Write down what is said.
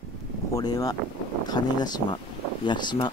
これは種子島、屋久島。